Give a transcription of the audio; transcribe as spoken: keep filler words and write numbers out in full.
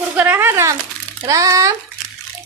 Kurkure ha Ram Ram.